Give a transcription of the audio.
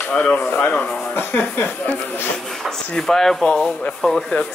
I don't know. I don't know. So you buy a bottle, a full of